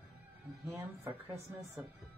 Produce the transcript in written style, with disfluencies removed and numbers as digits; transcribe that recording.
And ham for Christmas.